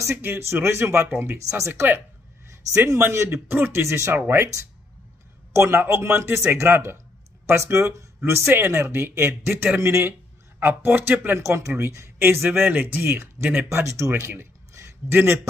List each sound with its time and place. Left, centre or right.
0.1 s speech: right
0.4 s a man's voice: right
1.7 s speech: right
3.0 s a man's voice: right
5.5 s a man's voice: right
9.8 s speech: right
10.6 s a man's voice: right
11.3 s a man's voice: right
14.7 s a sound: right
15.1 s a man's voice: right